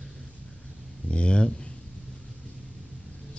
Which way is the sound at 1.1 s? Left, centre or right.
Left.